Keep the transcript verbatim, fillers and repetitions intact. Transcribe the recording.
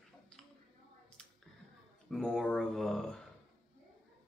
More of a.